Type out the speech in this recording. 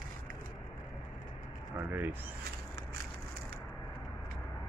Olha isso.